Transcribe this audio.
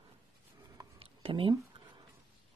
تمام.